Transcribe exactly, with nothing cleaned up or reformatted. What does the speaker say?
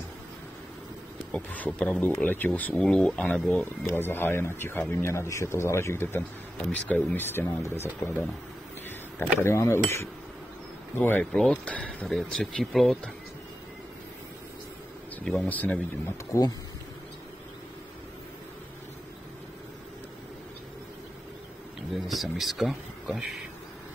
Opravdu letěou z úlu, anebo byla zahájena tichá výměna, když je to záleží, kde ten, ta miska je umístěná, kde je zakladena. Tak tady máme už druhý plot, tady je třetí plot. Se dívám, asi nevidím matku. Tady je zase miska, ukaž.